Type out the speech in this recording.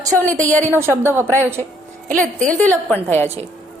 ઉત્સવની તૈયારીનો શબ્દ વપરાયો છે, એટલે તેલ તિલક પણ થયા છે.